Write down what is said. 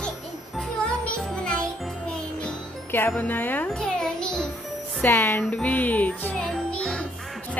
क्या बनाया? सैंडविच।